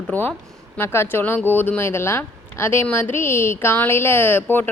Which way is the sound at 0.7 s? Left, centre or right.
Left.